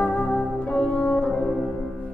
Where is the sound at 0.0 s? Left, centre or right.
Left.